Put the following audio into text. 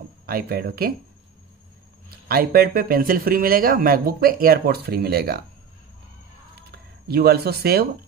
iPad. Okay, iPad पे pencil free मिलेगा, MacBook पे एयरपॉड्स फ्री मिलेगा। You also save.